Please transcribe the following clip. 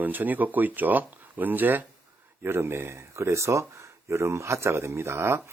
천천히 걷고 있죠. 언제? 여름에. 그래서 여름 하자가 됩니다.